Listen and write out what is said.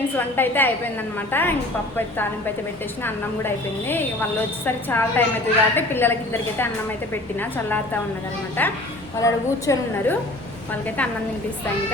వంట అయితే అయిపోయిందనమాట. ఇంక పప్పు అయితే తాలింపు అయితే పెట్టేసిన, అన్నం కూడా అయిపోయింది. ఇక వాళ్ళు వచ్చేసరికి చాలా టైం అవుతుంది కాబట్టి పిల్లలకి ఇద్దరికైతే అన్నం అయితే పెట్టిన, చల్లారుతూ ఉన్నదనమాట. వాళ్ళు అక్కడ కూర్చొని ఉన్నారు, వాళ్ళకైతే అన్నం తినిపిస్తా. ఇంకా.